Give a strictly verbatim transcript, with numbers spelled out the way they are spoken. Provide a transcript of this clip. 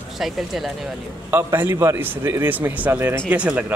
Cycle चलाने वाली हूँ। आप पहली बार इस रेस में हिस्सा ले रहे हैं, कैसे लग रहा?